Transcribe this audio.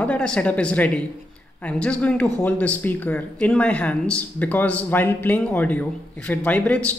Now that our setup is ready, I'm just going to hold the speaker in my hands because while playing audio, if it vibrates